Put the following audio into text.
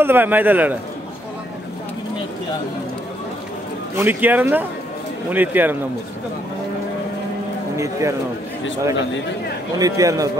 Bo'ldi maydalari. 12,5dan 17,5dan bo'ldi. 17,5dan. 17,5dan.